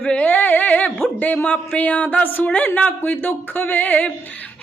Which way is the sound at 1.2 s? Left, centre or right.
Left.